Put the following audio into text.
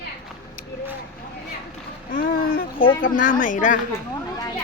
โค้กกับน้ำใหม่ละ